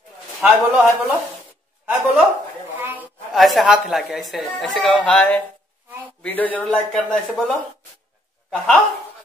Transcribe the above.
हाय बोलो, हाय बोलो, हाय बोलो, ऐसे हाथ हिला के ऐसे ऐसे कहो हाय। वीडियो जरूर लाइक करना, ऐसे बोलो। कहा?